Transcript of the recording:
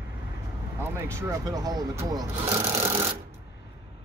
I'll make sure I put a hole in the coil.